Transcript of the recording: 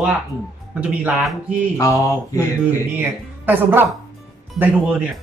ว่า มันจะมีร้านที่ อ๋อโอเค อื่นๆนี่ไงแต่สำหรับ Dino World เนี่ย